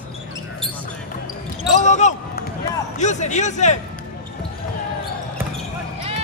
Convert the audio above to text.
Go, go, go! Use it, use it!